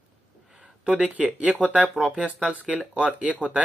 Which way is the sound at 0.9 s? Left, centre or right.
Right.